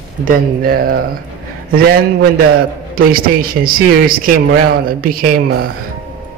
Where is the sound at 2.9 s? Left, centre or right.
Right.